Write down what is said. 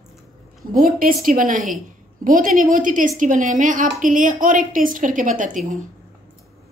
बहुत टेस्टी बना है, बहुत ही नहीं बहुत ही टेस्टी बना है। मैं आपके लिए और एक टेस्ट करके बताती हूँ।